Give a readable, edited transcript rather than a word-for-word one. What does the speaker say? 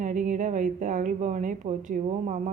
நடுங்கிட வைத்து அருள்பவனே போற்றி. ஓம்.